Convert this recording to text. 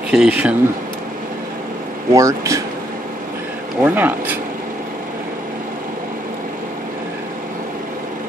Worked or not.